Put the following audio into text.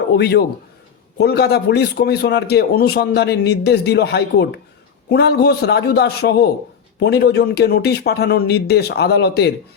অভিযোগ। কলকাতা পুলিশ কমিশনারকে অনুসন্ধানের নির্দেশ দিল হাইকোর্ট। কুণাল ঘোষ, রাজু দাস সহ 15 জনকে নোটিশ পাঠানোর নির্দেশ আদালতের।